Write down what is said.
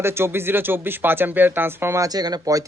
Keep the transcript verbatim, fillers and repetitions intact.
আমাদের চব্বিশ জিরো চব্বিশ পাঁচ অ্যাম্পিয়ার ট্রান্সফর্মার আছে এখানে। পঁয়ত্রিশ।